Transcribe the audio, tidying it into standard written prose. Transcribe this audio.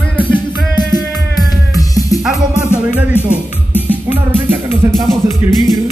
Algo más a lo inédito. Una rolita que nos sentamos a escribir.